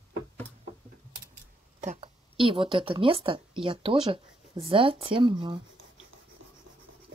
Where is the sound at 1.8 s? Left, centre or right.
Right.